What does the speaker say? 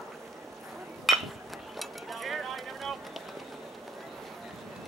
You never know.